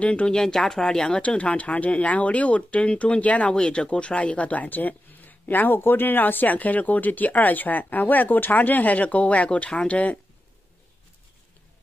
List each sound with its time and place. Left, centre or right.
0.0 s speech: left
0.3 s speech: centre; by 3.5 s left
3.5 s speech: left